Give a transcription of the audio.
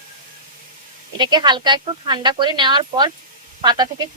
এটাকে হালকা একটু ঠান্ডা করে নেওয়ার পর পাতা থেকে।